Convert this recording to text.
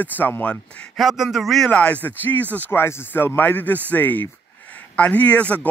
Someone, help them to realize that Jesus Christ is still mighty to save, and he is a God.